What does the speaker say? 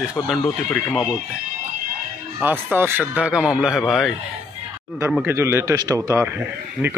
इसको दंडोती परिक्रमा बोलते हैं। आस्था और श्रद्धा का मामला है भाई। धर्म के जो लेटेस्ट अवतार हैं।